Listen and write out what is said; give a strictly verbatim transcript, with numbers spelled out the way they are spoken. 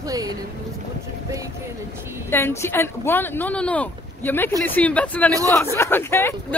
Plain, and there was a bunch of bacon and cheese. And che- and one, no, no, no. You're making it seem better than it was, okay?